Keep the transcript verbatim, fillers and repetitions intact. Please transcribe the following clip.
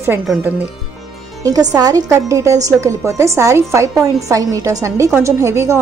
Different ఉంటుంది. ఇంకా sari cut డీటెయిల్స్లోకి వెళ్ళిపోతే sari five point five meters అండి. కొంచెం హెవీగా.